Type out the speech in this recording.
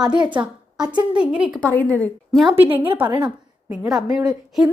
അതെ അച്ഛാ, അച്ഛൻ എന്താ ഇങ്ങനെയൊക്കെ പറയുന്നത്? ഞാൻ പിന്നെ എങ്ങനെ പറയണം? നിങ്ങളുടെ അമ്മയോട്?